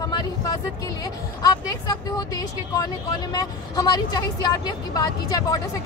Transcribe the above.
हमारी हिफाजत के लिए। आप देख सकते हो देश के कोने कोने में हमारी, चाहे सीआरपीएफ की बात की जाए, बॉर्डर।